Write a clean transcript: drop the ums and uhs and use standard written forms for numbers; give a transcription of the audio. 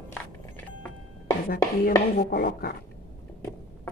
Mas aqui eu não vou colocar.